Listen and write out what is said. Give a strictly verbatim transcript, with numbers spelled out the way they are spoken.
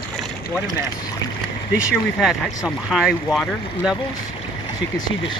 What a mess. This year we've had some high water levels. So you can see this.